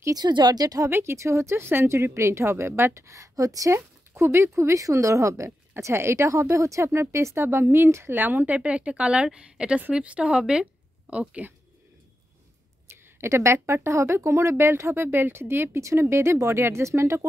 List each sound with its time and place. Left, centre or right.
0.0 s speech: right
0.8 s speech: right
3.7 s speech: right
7.4 s speech: right
8.2 s a woman's voice: right
12.9 s speech: right